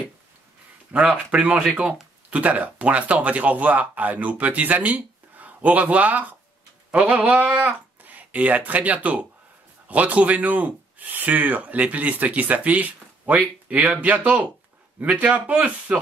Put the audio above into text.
Alors, je peux les manger quand? Tout à l'heure. Pour l'instant, on va dire au revoir à nos petits amis. Au revoir. Au revoir. Et à très bientôt. Retrouvez-nous sur les playlists qui s'affichent. Oui, et à bientôt. Mettez un pouce.